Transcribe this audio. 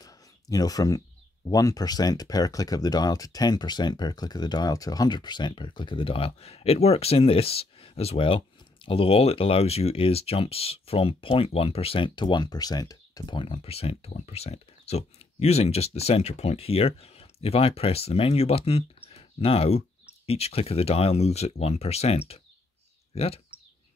You know, from 1% per click of the dial to 10% per click of the dial to 100% per click of the dial. It works in this as well, although all it allows you is jumps from 0.1% to 1% to 0.1% to 1%. So using just the center point here, if I press the menu button, now each click of the dial moves at 1%. See that?